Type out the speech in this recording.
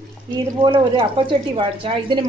ഇതുപോലെ ഒരു അപ്പച്ചട്ടി വാങ്ങിച്ചാൽ ഇതിന്.